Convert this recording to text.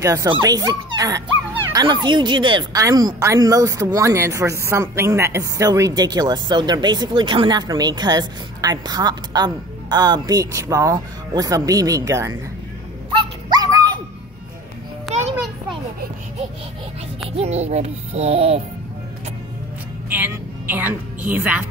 So basic, I'm a fugitive. I'm most wanted for something that is so ridiculous. So they're basically coming after me because I popped a beach ball with a BB gun. Quick, run, run! 30 minutes later, you need to be safe. And he's after.